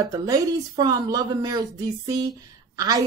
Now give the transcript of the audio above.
But the ladies from Love and Marriage DC, I